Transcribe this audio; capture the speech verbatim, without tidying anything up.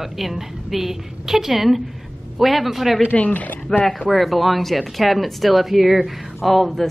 In the kitchen, we haven't put everything back where it belongs yet. The cabinet's still up here, all the